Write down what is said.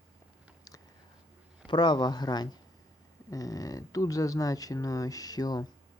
Права грань. Тут зазначено, що